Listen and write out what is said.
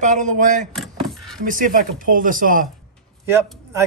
Out of the way. Let me see if I can pull this off. Yep, I